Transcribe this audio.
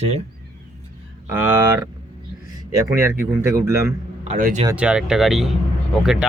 আর এখনই আর কি ঘুম থেকে উঠলাম। আর ওই যে হচ্ছে আরেকটা গাড়ি, ওকে।